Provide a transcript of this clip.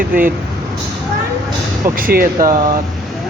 पक्षी येतात.